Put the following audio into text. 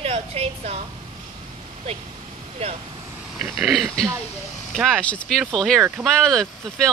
Chainsaw. Like, you know. Gosh, it's beautiful here. Come out of the film.